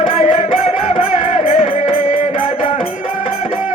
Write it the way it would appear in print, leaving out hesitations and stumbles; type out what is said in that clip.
रायगडवर राजा.